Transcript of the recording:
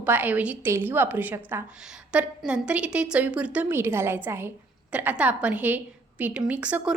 तुपाऐवजी तेलही वापरू शकता. तर नंतर इथे चवीपुरतं मीठ घालायचं आहे. तर आता आपण हे पीठ मिक्स करून.